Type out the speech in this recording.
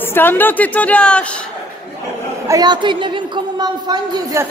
Stando, ty to dáš! A já teď nevím, komu mám fandit.